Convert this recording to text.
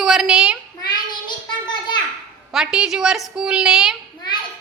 Your name? My name is Pankaja. What is your school name? My